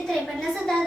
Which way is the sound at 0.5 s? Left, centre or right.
Centre.